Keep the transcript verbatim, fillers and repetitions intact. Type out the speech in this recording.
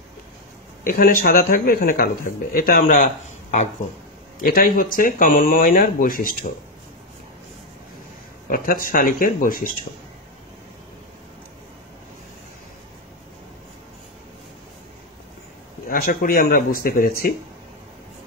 এখানে সাদা থাকবে, এখানে কালো থাকবে। এটা আমরা আঁকবো। এটাই হচ্ছে কমন ময়নার বৈশিষ্ট্য, অর্থাৎ শালিকের বৈশিষ্ট্য। আশা করি আমরা বুঝতে পেরেছি।